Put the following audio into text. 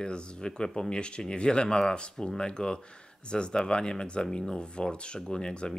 Zwykłe po mieście niewiele ma wspólnego ze zdawaniem egzaminów WORD, szczególnie egzaminów.